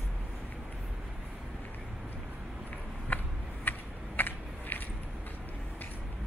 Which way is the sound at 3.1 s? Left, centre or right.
Left.